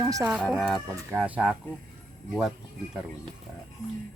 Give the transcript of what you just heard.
Yung sako. Para pagkasako, buhat papunta ron. Para.